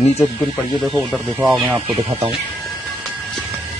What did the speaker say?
नीचे गिर पड़ी है, देखो उधर देखो, आओ मैं आपको दिखाता हूँ।